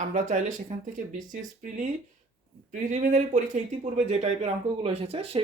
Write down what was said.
আমরা চাইলে সেখান থেকে বিসিএস প্রিলিমিনারি পরীক্ষা ইতিপূর্বে যে টাইপের অঙ্কগুলো এসেছে সেই